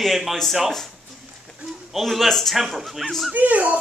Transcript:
Behave myself. Only less temper, please.